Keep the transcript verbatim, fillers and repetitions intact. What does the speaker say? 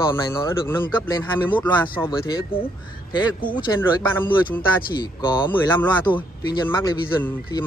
Vòm này nó đã được nâng cấp lên hai mươi mốt loa so với thế hệ cũ. Thế hệ cũ trên R X ba năm mươi chúng ta chỉ có mười lăm loa thôi. Tuy nhiên Mark Levinson khi